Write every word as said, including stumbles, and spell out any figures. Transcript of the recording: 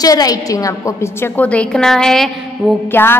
Writing, आपको picture को देखना है वो क्या।